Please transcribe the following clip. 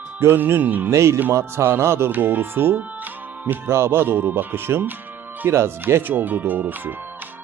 Gönlün neyli sanadır doğrusu, mihraba doğru bakışım biraz geç oldu doğrusu.